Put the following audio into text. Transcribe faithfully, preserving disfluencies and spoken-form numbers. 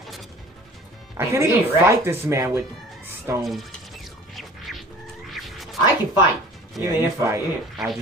I can't even fight this man with stone. I can fight. Yeah, you fight. I just.